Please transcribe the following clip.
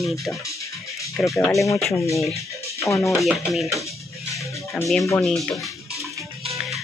Bonito. Creo que valen 8.000 o no, 10.000. También bonitos.